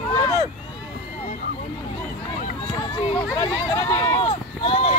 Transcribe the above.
Cover. Ready, ready.